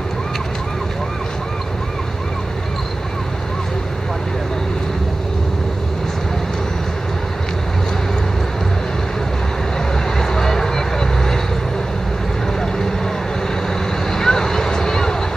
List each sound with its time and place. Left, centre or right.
10.1 s vehicle: centre
14.1 s vehicle: centre